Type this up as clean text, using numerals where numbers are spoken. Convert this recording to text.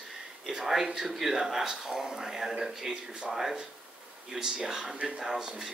If I took you to that last column and I added up K through 5, you would see 100,000 fewer.